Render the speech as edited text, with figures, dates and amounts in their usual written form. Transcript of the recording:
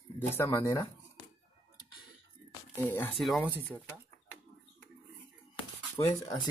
De esta manera. Así lo vamos a insertar. Pues así.